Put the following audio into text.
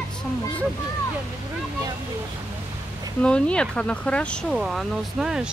Само собой. Ну нет, она хорошо, оно, знаешь.